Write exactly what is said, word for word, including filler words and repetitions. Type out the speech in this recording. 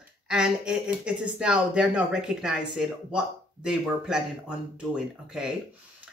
And it, it, it is now, they're now recognizing what they were planning on doing, okay?